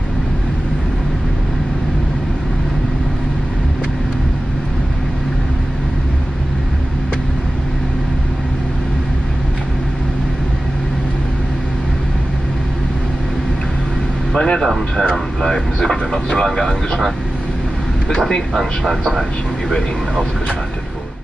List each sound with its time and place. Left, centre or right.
14.3 s a sound: centre
15.0 s vehicle: centre
18.5 s speech: centre